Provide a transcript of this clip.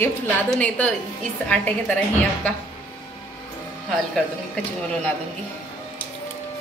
Gift ला दो, नहीं तो इस आटे की तरह ही आपका हाल कर दूंगी, कचूमर बना दूंगी।